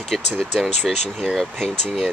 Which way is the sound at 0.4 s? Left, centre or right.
Centre.